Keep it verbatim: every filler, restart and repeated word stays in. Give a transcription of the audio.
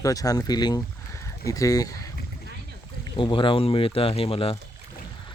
इतकं छान फिलिंग इथे उभं राहून मिळतं आहे मला.